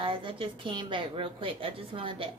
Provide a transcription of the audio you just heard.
Guys, I just came back real quick. I just wanted to